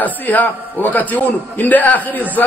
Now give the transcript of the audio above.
Asiha wakati unu, inde akhiri.